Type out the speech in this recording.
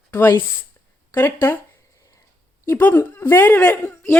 Twice, கரெக்டாக? இப்போ வேறு.